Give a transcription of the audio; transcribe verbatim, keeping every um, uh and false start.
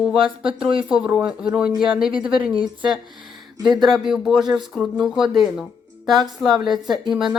Вас, Петро і Февронія, не відверніться від рабів Божих в скрутну годину. Так славляться імена.